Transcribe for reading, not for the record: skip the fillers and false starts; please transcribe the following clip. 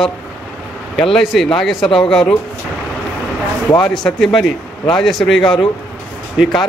LIC Nageswararao గారు, వారి సతీమణి రాజేశ్వరి గారు ఈ.